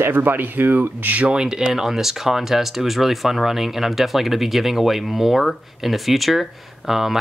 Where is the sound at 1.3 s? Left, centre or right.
Centre.